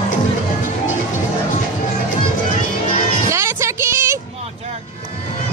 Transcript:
Get it, Turkey! Come on, Turk.